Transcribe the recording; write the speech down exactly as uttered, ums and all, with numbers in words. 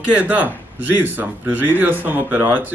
Ok, da, živ sam, preživio sam operaciju.